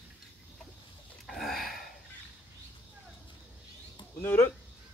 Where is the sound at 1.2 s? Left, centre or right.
Centre.